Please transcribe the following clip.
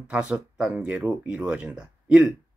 5단계로 이루어진다. 1.